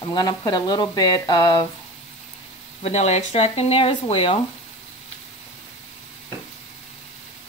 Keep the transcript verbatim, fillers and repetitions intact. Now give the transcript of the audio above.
I'm gonna put a little bit of vanilla extract in there as well.